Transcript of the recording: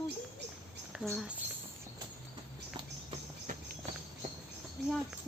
Клас.